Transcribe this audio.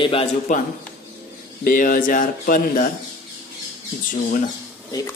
બાજુ પણ 2015 જૂન. એક.